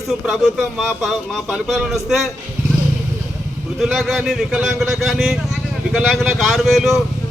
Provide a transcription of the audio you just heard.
ప్రభుత్వం మా పరిపాలన వస్తే వృద్ధులకు కానీ వికలాంగులకు కానీ, వికలాంగులకు 6,000.